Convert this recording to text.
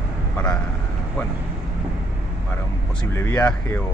Para, bueno, para un posible viaje o